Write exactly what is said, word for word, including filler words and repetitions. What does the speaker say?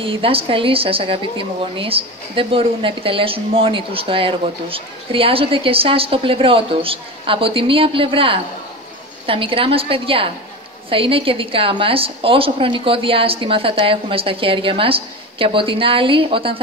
Οι δάσκαλοι σας, αγαπητοί μου γονείς, δεν μπορούν να επιτελέσουν μόνοι τους το έργο τους. Χρειάζονται και εσάς στο πλευρό τους. Από τη μία πλευρά, τα μικρά μας παιδιά θα είναι και δικά μας, όσο χρονικό διάστημα θα τα έχουμε στα χέρια μας, και από την άλλη, όταν θα